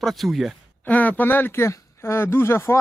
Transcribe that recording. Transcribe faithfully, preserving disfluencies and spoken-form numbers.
Працює. Е, Панельки е, дуже файні.